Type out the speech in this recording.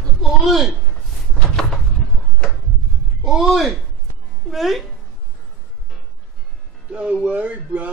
Oi! Oi! Me? Don't worry, bro.